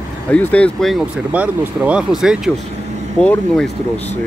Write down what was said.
Ahí ustedes pueden observar los trabajos hechos por nuestros